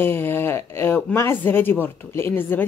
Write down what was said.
مع الزبادي برضو، لأن الزبادي.